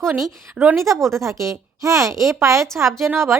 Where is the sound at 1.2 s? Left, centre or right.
Right.